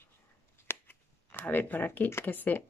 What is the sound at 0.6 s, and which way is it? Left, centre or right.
Shuffling cards, left.